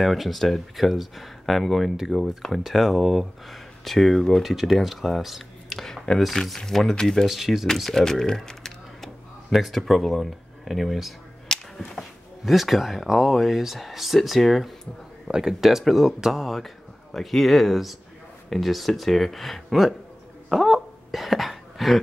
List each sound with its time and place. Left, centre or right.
0.0 s speech: centre
7.2 s speech: centre
7.6 s speech: centre
8.0 s typing: centre
9.5 s speech: centre
11.5 s a sound: centre
11.9 s speech: centre
15.2 s speech: centre
15.6 s speech: centre
20.4 s a sound: centre